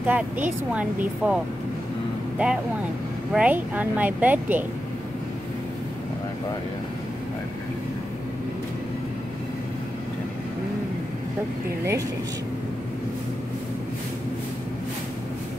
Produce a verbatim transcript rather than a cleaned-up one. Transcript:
Got this one before. Mm. That one, right? On my birthday. When I bought you five years ago. Ten years. Mm, look delicious.